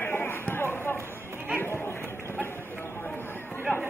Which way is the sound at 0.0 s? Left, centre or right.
Left.